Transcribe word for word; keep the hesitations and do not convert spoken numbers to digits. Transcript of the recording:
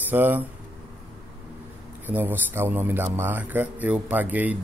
Eu não vou citar o nome da marca. Eu paguei.